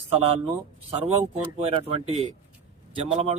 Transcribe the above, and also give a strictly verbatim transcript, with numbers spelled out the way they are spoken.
స్థలాలను సర్వం కోల్పోయినటువంటి జమ్మలమడుగు.